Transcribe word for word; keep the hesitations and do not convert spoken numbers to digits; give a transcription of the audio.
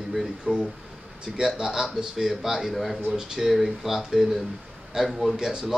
Really cool to get that atmosphere back. You know, everyone's cheering, clapping, and everyone gets along.